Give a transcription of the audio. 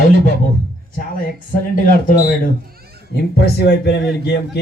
Lovely బాబు, చాలా ఎక్సలెంట్గా ఆడుతున్నారు వీడు. ఇంప్రెసివ్ అయిపోయిన వీళ్ళు గేమ్కి.